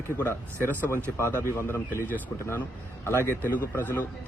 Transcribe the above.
కూడా శిరస్సు వంచి పాదాభివందనం తెలియజేసుకుంటున్నాను. అలాగే తెలుగు ప్రజలు,